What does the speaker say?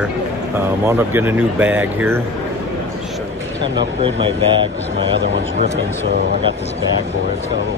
Wound up getting a new bag here. Time to upgrade my bag because my other one's ripping, so I got this bag boy. It's got a little